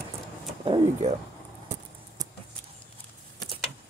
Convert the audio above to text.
There you go.